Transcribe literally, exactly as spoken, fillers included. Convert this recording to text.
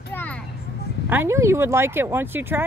I knew you would like it once you tried.